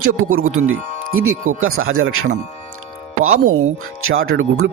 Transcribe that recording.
చెప్పు కొరుకుతుంది. ఇది కుక్క సహజ లక్షణం. పాము చాటడు గుడ్లు.